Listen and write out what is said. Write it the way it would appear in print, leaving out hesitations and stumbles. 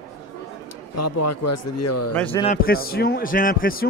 Par rapport à quoi? C'est-à-dire Bah, j'ai l'impression.